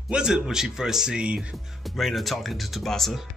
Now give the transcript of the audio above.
Was it when she first seen Reina talking to Tsubasa?